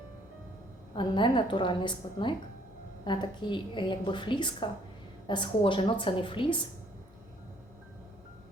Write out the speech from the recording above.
Не натуральний складник, такий, якби фліска схожий, але це не фліс.